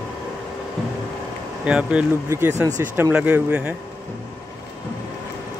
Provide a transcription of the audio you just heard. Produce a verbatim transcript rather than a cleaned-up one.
यहाँ पे lubrication system लगे हुए हैं।